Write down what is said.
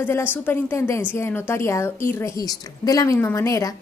De la Superintendencia de Notariado y Registro. De la misma manera,